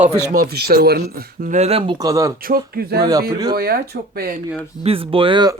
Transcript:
Afiş mafişler var. Neden bu kadar? Çok güzel bir yapılıyor. boya, çok beğeniyoruz. Biz boya.